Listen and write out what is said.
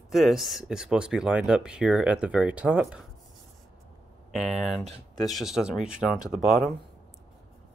This is supposed to be lined up here at the very top, and this just doesn't reach down to the bottom.